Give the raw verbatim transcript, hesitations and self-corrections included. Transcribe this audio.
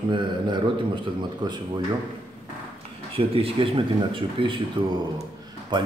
Ένα ερώτημα στο Δημοτικό Συμβούλιο σε ό,τι σχέση με την αξιοποίηση του παλιού.